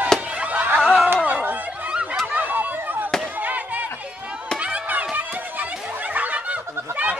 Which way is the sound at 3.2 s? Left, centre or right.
Right.